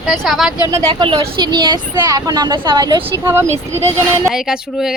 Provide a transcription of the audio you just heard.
তো সবার জন্য দেখো লস্যি নিয়ে এসছে, এখন আমরা সবাই লস্যি খাবো মিস্ত্রিদের জন্য। এর কাজ শুরু হয়ে।